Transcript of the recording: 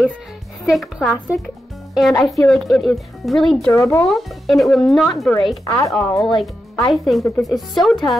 Thick plastic, and I feel like it is really durable and it will not break at all. Like, I think that this is so tough.